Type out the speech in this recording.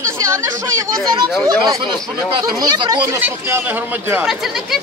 А на що його заработати? Нас не спонукати, ми законно слухняні громадяни. Працівники.